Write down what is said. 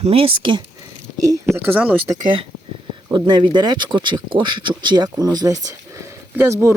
Миски. І заказала ось таке одне відеречко чи кошечок, чи як воно зветься. Для збору.